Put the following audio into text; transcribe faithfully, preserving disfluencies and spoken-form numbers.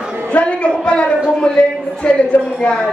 Jwale ke kgopela re gomoleng re theeletše monyadi.